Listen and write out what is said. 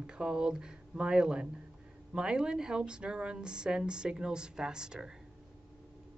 Called myelin. Myelin helps neurons send signals faster.